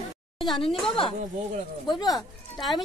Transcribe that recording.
জানেননি বাবা, বুঝলো? টাইমে।